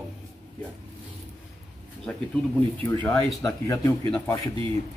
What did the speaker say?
Aqui, ó. Isso aqui tudo bonitinho já. Esse daqui já tem o quê? Na faixa de